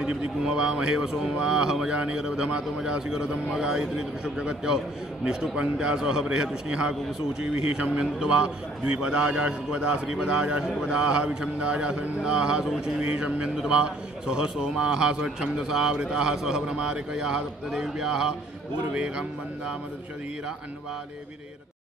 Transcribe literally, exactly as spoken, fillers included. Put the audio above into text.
कुमवामहे वसोमवाह मजानिगरवधमातो मजासिगरतम गायत्री त्रिशुभ जगत्य निष्टुपङ्क्त्या सह बृहतुष्णिः कुसूचिभिः शम्यन्तु वा द्विपदाजा शुक्पदा श्रीपदाजा शुक्पदाः विछन्दाजा सन्दाः सूचिभिः शम्यन्तु वा सह सोमाः स्वच्छन्दसा वृताः सह भ्रमारिकयाः सप्तदेव्याः पूर्वेकं मन्दामदृशधीरा अन्वाले विरेर।